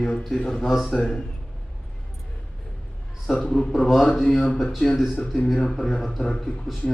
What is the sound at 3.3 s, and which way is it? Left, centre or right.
Speech, left.